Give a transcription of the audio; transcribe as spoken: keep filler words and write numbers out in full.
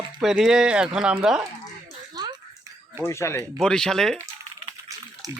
পেরিয়ে এখন আমরা বরিশালে। বরিশালে।